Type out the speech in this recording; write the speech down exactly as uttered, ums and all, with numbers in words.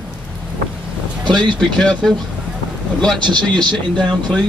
Please be careful. I'd like to see you sitting down, please.